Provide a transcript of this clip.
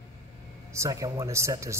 Second one is set to